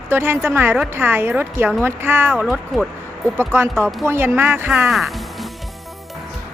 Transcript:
ตัวแทนจำหน่ายรถไถ รถเกี่ยวนวดข้าว รถขุด อุปกรณ์ต่อพ่วงยันมาค่ะ